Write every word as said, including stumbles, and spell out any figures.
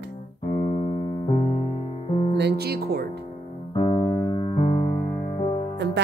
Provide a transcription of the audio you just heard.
And then G chord. And back.